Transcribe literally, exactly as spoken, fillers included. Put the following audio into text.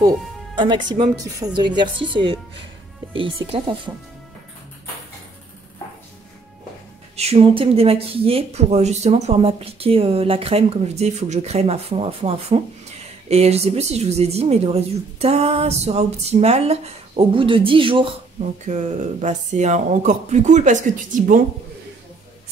Faut un maximum qu'il fasse de l'exercice et, et il s'éclate à fond. Je suis montée me démaquiller pour justement pouvoir m'appliquer la crème. Comme je vous disais, il faut que je crème à fond, à fond, à fond. Et je sais plus si je vous ai dit, mais le résultat sera optimal au bout de dix jours. Donc euh, bah, c'est encore plus cool parce que tu dis bon,